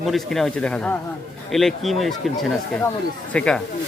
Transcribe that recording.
মরিচ কিনা হয়েছে দেখা যায়। এলে কি মরিচ কিনছেন আজকে? সেকা।